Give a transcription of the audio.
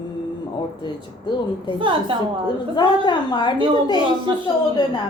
Ortaya çıktı. Onun teşhisi Zaten vardı. Zaten vardı da Ne olduğu teşhisi o anlaşılmıyor. dönem.